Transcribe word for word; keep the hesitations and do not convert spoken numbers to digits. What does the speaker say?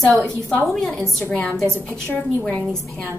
So if you follow me on Instagram, there's a picture of me wearing these pants.